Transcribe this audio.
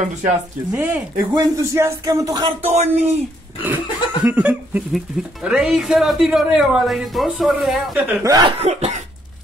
Ενθουσιάστηκες. Ναι. Εγώ ενθουσιάστηκα με το χαρτόνι. Ρε, ήξερα ότι είναι ωραίο, αλλά είναι τόσο ωραίο.